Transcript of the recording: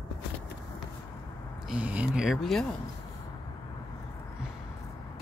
And here we go.